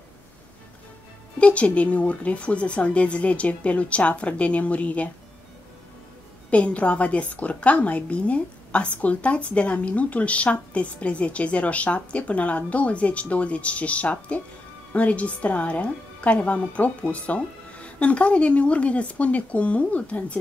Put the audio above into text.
De ce Demiurg refuză să-l dezlege pe Luceafăr de nemurire? Pentru a vă descurca mai bine, ascultați de la minutul 17:07 până la 20:27 înregistrarea care v-am propus-o, în care Demiurg îi răspunde cu multă înțelepciune.